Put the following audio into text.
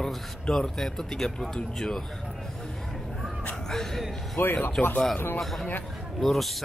Doornya itu 37. Boy, coba lurus.